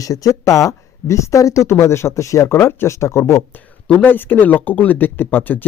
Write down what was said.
এসেছে তা বিস্তারিত তোমাদের সাথে শেয়ার করার চেষ্টা করব। তোমরা স্ক্রিনে লক্ষ্য করলে দেখতে পাচ্ছ যে।